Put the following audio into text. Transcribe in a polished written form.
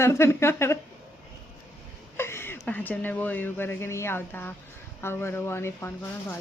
તો નહીં આવે. પણ આજે એમને બહુ એવું કરે કે નહીં આવતા, આવું કરો અને ફોન કરો તો.